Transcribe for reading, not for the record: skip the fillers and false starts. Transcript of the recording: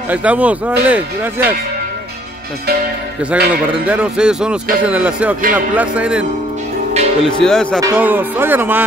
Ahí estamos, órale, gracias. Que salgan los barrenderos, ellos son los que hacen el aseo aquí en la plaza, miren. Felicidades a todos. Oiga nomás.